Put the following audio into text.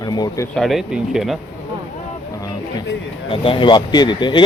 आणि मोठे 350 ना? हां, ओके. आता हे वाकटी आहे तिथे.